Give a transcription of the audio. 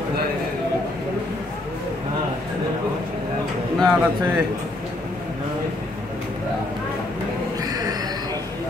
نه هغه څه.